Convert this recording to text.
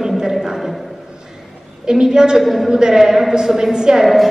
L'intera Italia. E mi piace concludere questo pensiero.